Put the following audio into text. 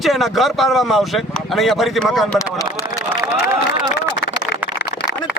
છે એના ઘર પાડવામાં આવશે અને અહીંયા ફરીથી મકાન બનાવવામાં આવશે. અને.